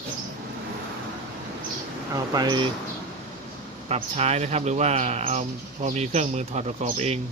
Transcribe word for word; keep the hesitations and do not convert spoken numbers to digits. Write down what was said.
เอาไป ปรับใช้นะครับ หรือว่าเอาพอมีเครื่องมือถอดประกอบเอง